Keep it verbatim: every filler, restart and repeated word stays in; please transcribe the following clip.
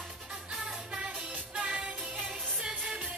많이 많이 해. 수줍은.